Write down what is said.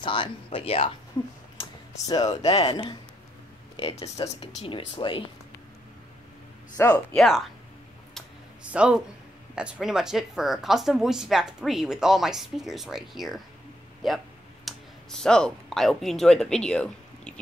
Time, but yeah. So then, it just does it continuously. So, yeah. So, that's pretty much it for custom Voiseevac 3 with all my speakers right here. Yep. So, I hope you enjoyed the video. If